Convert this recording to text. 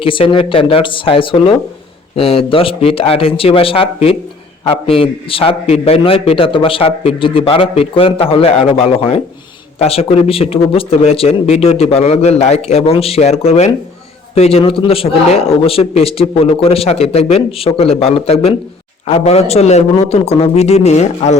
কিচেনের standard size হলো 10 fit 8 inch by 7 fit. আপনি 7 feet by 9 fit অথবা 7 ফিট যদি 12 ফিট করেন তাহলে আরও ভালো হয়। তা আশা করি বিষয়টুকু বুঝতে পেরেছেন। ভিডিওটি ভালো লাগলে লাইক এবং শেয়ার করবেন। পেজে নতুন দর্শক হলে অবশ্যই পেজটি ফলো করে সাথে থাকবেন। সকলে ভালো থাকবেন। আবারও চলে আসবো নতুন কোনো ভিডিও নিয়ে। আল্লাহ।